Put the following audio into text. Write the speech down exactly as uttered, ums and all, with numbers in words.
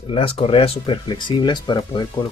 Las correas súper flexibles para poder colocar.